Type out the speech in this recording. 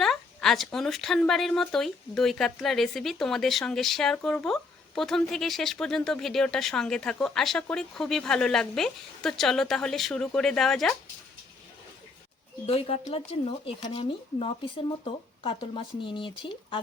আজ অনুষ্ঠান বাড়ির মতোই দই কাতলা রেসিপি তোমাদের সঙ্গে শেয়ার করব। প্রথম থেকে শেষ পর্যন্ত ভিডিওটার সঙ্গে থাকো, আশা করি খুবই ভালো লাগবে। তো চলো তাহলে শুরু করে দেওয়া যাক। দই কাতলার জন্য এখানে আমি 9 পিসের মতো কাতল মাছ নিয়ে নিয়েছি।